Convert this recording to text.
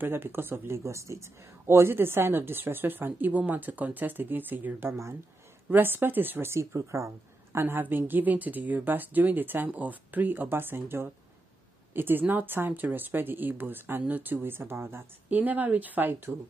Brother because of Lagos State? Or is it a sign of disrespect for an Igbo man to contest against a Yoruba man? Respect is reciprocal and have been given to the Yorubas during the time of pre-Obasanjo. It is now time to respect the Igbos and no two ways about that. He never reached fight though.